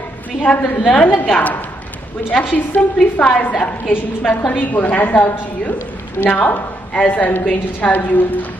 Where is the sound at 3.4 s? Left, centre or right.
Left.